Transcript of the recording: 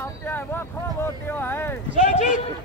后壁我看无到哎。前进。